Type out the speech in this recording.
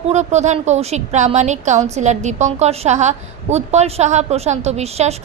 পুরপ্রধান Kaushik Pramanik, councillor Dipankar Saha, Utpal Saha, Prashanta Biswas.